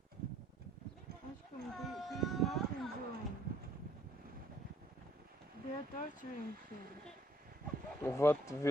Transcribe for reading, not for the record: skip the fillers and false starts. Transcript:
Aşkım, he is not enjoying. They are torturing him. What?